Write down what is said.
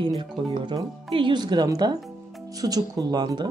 Peynir koyuyorum ve 100 gram da sucuk kullandım.